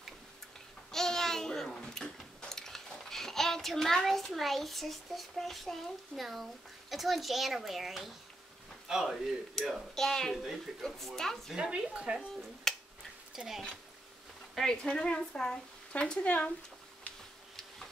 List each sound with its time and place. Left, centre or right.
0.9 s babbling: centre
6.9 s a woman's voice: centre
9.6 s a woman's voice: centre
10.3 s speech: centre
10.8 s a woman's voice: centre
11.5 s a woman's voice: centre
12.7 s finger snapping: centre
13.3 s speech: centre
14.5 s a woman's voice: centre